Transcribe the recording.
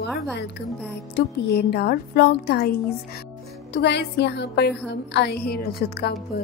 Are welcome back to P&R Vlog Diaries। तो guys यहाँ पर हम आए हैं रजत का।